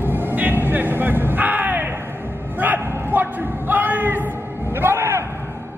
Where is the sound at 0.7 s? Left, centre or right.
Right.